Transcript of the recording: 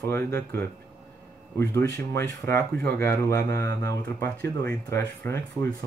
Florida Cup. Os dois times mais fracos jogaram lá na outra partida, o Eintracht Frankfurt e o São